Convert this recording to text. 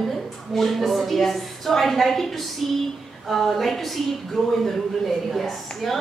More in the cities. Yes. So I'd like to see it grow in the rural areas. Yeah.